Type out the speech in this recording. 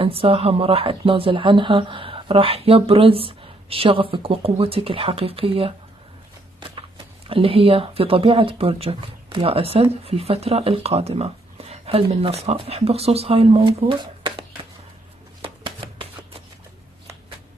أنساها، ما راح أتنازل عنها. راح يبرز شغفك وقوتك الحقيقية اللي هي في طبيعة برجك يا أسد في الفترة القادمة. هل من نصائح بخصوص هاي الموضوع؟